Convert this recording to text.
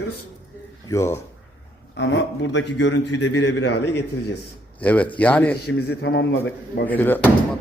Yo. Ama buradaki görüntüyü de birebir hale getireceğiz. Evet yani İşimizi tamamladık. Bagajı şöyle.